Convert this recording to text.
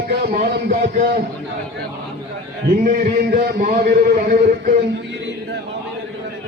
மானம் காக்க இன்னுயிர் ஈந்த மாவீரர்கள் அனைவருக்கும்.